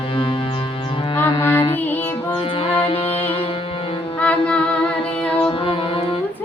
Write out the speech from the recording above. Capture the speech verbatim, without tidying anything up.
আমারে বোঝালে আমার অবুঝ।